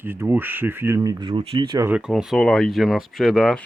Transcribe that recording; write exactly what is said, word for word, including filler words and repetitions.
Jakiś dłuższy filmik wrzucić, a że konsola idzie na sprzedaż.